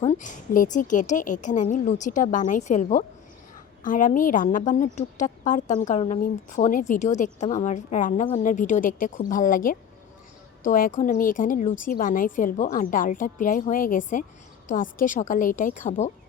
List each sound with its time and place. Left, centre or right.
0.0 s a woman's voice: left